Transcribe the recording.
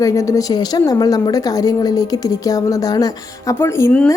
കഴിഞ്ഞതിനു ശേഷം നമ്മൾ നമ്മുടെ കാര്യങ്ങളിലേക്ക് തിരിക്കാവുന്നതാണ്. അപ്പോൾ ഇന്ന്